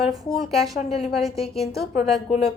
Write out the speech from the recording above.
Full cash on ডেলিভারিতে কিন্তু প্রোডাক্টগুলো।